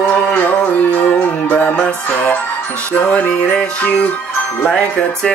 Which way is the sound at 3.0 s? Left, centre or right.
Left.